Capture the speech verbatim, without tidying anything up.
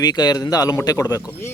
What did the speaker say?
Weak ಆಗಿರೋದ್ರಿಂದ ಹಾಲು ಮೊಟ್ಟೆ ಕೊಡಬೇಕು. ಈ.